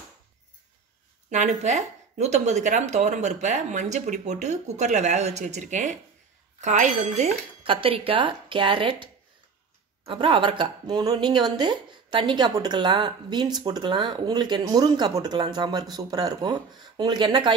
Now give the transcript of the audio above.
நான் இப்போ 150 கிராம் துவரம் பருப்பை மஞ்சள் பொடி போட்டு குக்கரில் வேக வச்சு வச்சுருக்கேன். காய் வந்து கத்தரிக்காய், கேரட், அப்புறம் அவரைக்காய் 3. நீங்கள் வந்து தண்ணிக்காய் போட்டுக்கலாம், பீன்ஸ் போட்டுக்கலாம், உங்களுக்கு முருங்கைக்காய் போட்டுக்கலாம். சாம்பாருக்கு சூப்பராக இருக்கும். உங்களுக்கு என்ன காய்